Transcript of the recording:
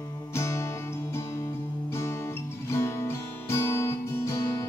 (no speech)